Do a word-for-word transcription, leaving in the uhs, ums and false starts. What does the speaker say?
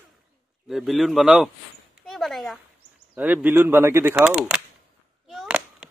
ये बैलून बनाओ। नहीं बनाएगा। अरे बैलून बना के दिखाओ। क्यों?